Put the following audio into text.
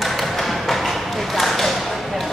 Exactly. Yeah.